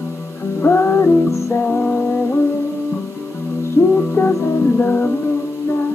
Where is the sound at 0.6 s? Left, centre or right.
Left.